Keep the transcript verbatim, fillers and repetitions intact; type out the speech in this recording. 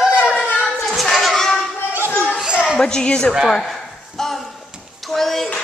What'd you use it for? Um, toilet.